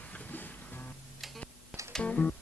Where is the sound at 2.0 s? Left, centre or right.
Left.